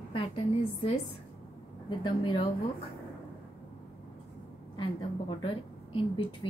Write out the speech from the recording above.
Pattern is this with the mirror work and the border in between.